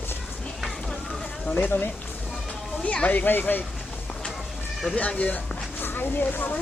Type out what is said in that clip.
ตรงนี้ตรงนี้ มาอีกมาอีกมาอีกตรงที่อังยืนอ่ะ อังยืนเขา